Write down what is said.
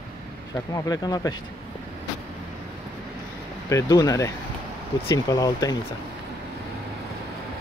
Și acum plecăm la pește. Pe Dunăre, puțin pe la Oltenița.